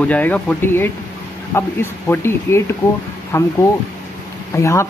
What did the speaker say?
हो जाएगा 48। अब इस 48 को हमको यहाँ।